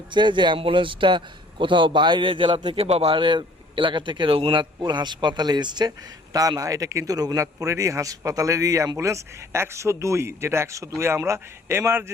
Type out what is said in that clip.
হচ্ছে যে অ্যাম্বুলেন্সটা কোথাও বাইরে জেলা থেকে বা বাইরের এলাকা থেকে রঘুনাথপুর হাসপাতালে এসছে তা না, এটা কিন্তু রঘুনাথপুরেরই হাসপাতালেরই অ্যাম্বুলেন্স 102, যেটা 102 আমরা এমার্জেন্সি।